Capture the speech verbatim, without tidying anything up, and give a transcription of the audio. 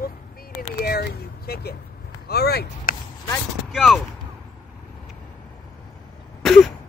Both feet in the air and you kick it. All right, let's go.